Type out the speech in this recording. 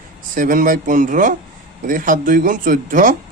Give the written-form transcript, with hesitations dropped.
7 by 15, গতিকে 7 2 গুণ 14।